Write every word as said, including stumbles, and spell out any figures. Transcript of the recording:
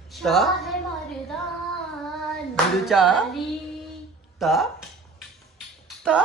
ता? शाह मर्दान चा? अली। ता ता।